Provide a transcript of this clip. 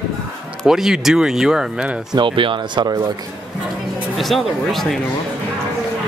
What are you doing? You are a menace. No, be honest, how do I look? It's not the worst thing in the world.